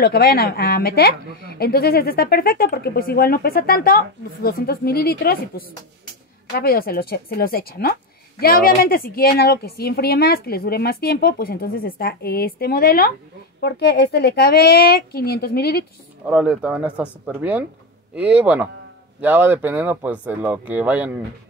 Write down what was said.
Lo que vayan a meter. Entonces este está perfecto porque pues igual no pesa tanto, 200 mililitros y pues rápido se los echa, ¿no? Ya obviamente si quieren algo que sí enfríe más, que les dure más tiempo, pues entonces está este modelo, porque este le cabe 500 mililitros. Órale, también está súper bien. Y bueno, ya va dependiendo pues de lo que vayan.